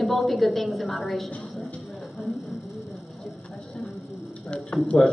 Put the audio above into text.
Both be good things in moderation. I have two questions.